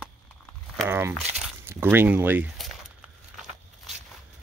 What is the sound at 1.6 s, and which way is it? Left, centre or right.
Speech, right.